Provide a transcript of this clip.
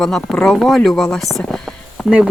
Вона провалювалася. Не.